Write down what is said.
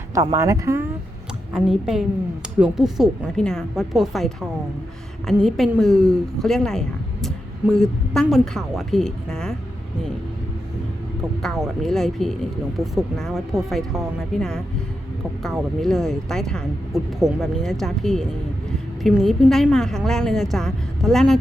ต่อมานะคะ อันนี้เป็นหลวงปู่สุขนะพี่นะ วัดโพไซทอง อันนี้เป็นมือเขาเรียกอะไรอ่ะ มือตั้งบนเข่าอ่ะพี่นะ นี่ เก่าๆแบบนี้เลยพี่นี่หลวงปู่สุขนะ วัดโพไซทองนะพี่นะ เก่าๆแบบนี้เลย ใต้ฐานอุดผงแบบนี้นะจ๊ะพี่นี่ พิมพ์นี้เพิ่งได้มาครั้งแรกเลยนะจ๊ะ ตอนแรกนะ